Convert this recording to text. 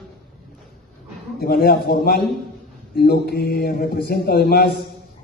De manera formal, lo que representa además.